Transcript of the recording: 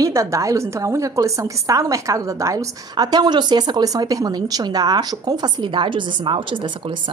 Da Dailus, então é a única coleção que está no mercado da Dailus. Até onde eu sei, essa coleção é permanente, eu ainda acho com facilidade os esmaltes dessa coleção.